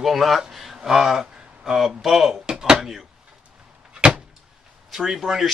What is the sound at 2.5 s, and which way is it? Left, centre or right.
Speech, centre.